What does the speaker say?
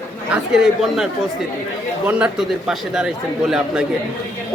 আজকের এই বন্যার পরিস্থিতি, বন্যার্তদের পাশে দাঁড়াইছেন বলে আপনাকে।